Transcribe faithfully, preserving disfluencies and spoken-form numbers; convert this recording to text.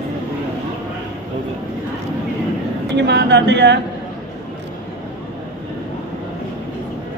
இங்கம்மா அந்த அட்டையை.